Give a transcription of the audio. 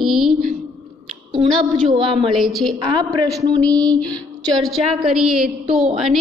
ઉણપ જોવા મળે છે. આ પ્રશ્નોની ચર્ચા કરીએ તો.